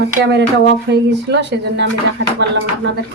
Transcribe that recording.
ক্যামেরাটা অফ হয়ে গিয়েছিলো, সেজন্য আমি দেখাতে পারলাম না আপনাদেরকে।